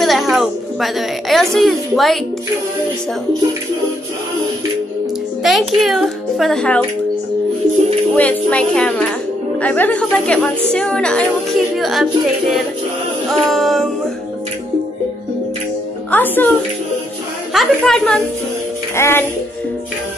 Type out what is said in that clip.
For the help, by the way. I also use white, so thank you for the help with my camera. I really hope I get one soon. I will keep you updated. Also, happy Pride Month, and